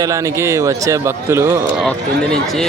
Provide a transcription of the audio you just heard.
శ్రీశైలానికి వచ్చే భక్తులు కింది నుంచి.